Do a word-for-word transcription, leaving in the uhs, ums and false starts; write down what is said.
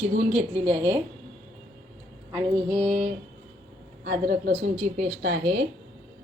शिजवून घेतलेली आहे आणि हे अद्रक लसूणची पेस्ट आहे.